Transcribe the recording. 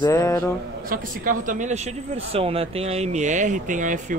Só que esse carro também ele é cheio de versão, né? Tem a MR, tem a F1.